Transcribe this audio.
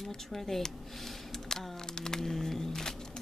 How much were they?